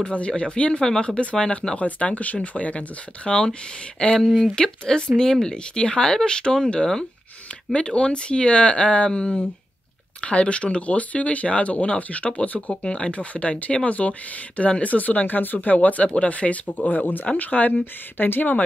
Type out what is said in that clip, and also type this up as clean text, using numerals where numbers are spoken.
Was ich euch auf jeden Fall mache bis Weihnachten, auch als Dankeschön für euer ganzes Vertrauen, gibt es nämlich die halbe Stunde mit uns hier, halbe Stunde großzügig, ja, also ohne auf die Stoppuhr zu gucken, einfach für dein Thema so. Dann ist es so, dann kannst du per WhatsApp oder Facebook uns anschreiben, dein Thema mal